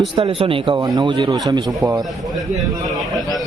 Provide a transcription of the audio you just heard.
4551, નવું જીરું semi super.